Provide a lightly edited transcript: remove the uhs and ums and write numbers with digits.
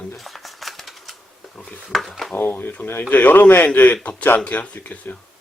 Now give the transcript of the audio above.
이렇게 있습니다. 이거 좋네요. 이제 여름에 이제 덥지 않게 할 수 있겠어요.